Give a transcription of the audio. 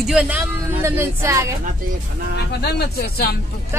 ꯚꯤꯗꯤꯑꯣ ꯅꯝ ꯅꯝꯗꯅ ꯆꯥꯒꯦ꯫ ꯉꯥꯏꯈꯣ, ꯅꯪꯅ।